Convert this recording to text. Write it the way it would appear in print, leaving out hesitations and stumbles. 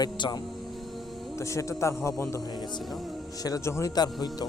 Tram, তো সেটা তার হওয়া বন্ধ হয়ে গেছিলো। সেটা যখনই তার হইতো।